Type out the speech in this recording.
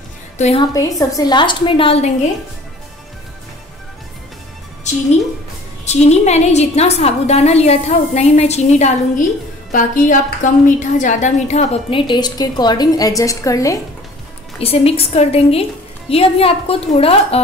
तो यहाँ पे सबसे लास्ट में डाल देंगे चीनी। चीनी मैंने जितना साबूदाना लिया था उतना ही मैं चीनी डालूंगी, बाकी आप कम मीठा ज़्यादा मीठा आप अपने टेस्ट के अकॉर्डिंग एडजस्ट कर लें। इसे मिक्स कर देंगे। ये अभी आपको थोड़ा